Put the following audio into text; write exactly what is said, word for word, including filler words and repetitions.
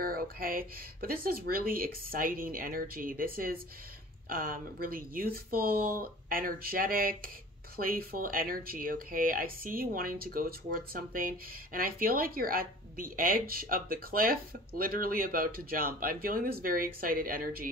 Okay, but this is really exciting energy. This is um, really youthful, energetic, playful energy, okay? I see you wanting to go towards something, and I feel like you're at the edge of the cliff, literally about to jump. I'm feeling this very excited energy.